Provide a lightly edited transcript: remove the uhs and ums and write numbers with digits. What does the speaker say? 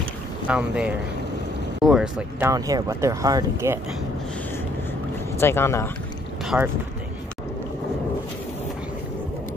Down there. Doors like down here, but they're hard to get. It's like on a tarp thing.